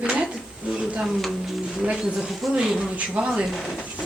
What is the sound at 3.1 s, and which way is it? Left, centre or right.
Speech, right.